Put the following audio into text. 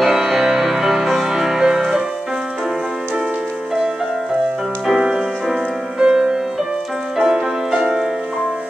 (no speech)